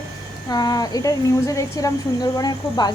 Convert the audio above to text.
এটা নিউজে দেখছিলাম সুন্দরবনের খুব বাজে।